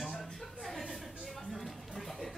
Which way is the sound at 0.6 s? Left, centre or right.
Centre.